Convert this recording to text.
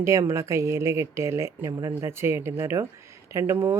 നമ്മളെ കയ്യിൽ കിട്ടിയാൽ നമ്മളെന്താ ചെയ്യേണ്ടതെന്നറിയോ? 2-3.